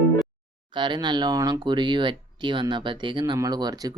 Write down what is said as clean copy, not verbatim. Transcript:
കറി നല്ലോണം കുറുകി വറ്റി വന്നപ്പോഴത്തേക്കും നമ്മൾ കുറച്ച്.